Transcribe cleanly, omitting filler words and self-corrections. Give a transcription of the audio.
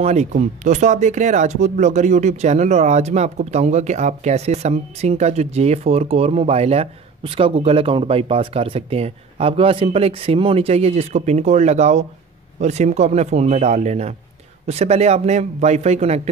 वालेकुम दोस्तों, आप देख रहे हैं राजपूत blogger YouTube channel और आज मैं आपको बताऊंगा कि आप कैसे सैमसंग का जो J4 core mobile है उसका Google account bypass कर सकते हैं। आपके पास सिंपल एक सिम होनी चाहिए जिसको पिन कोड लगाओ और सिम को अपने फ़ोन में डाल लेना है। उससे पहले आपने वाईफाई कनेक्ट।